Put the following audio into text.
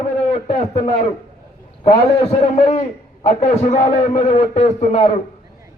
మీద ఒట్టేస్తున్నారు. కాళేశ్వరం పోయి అక్కడ శివాలయం మీద ఒట్టేస్తున్నారు.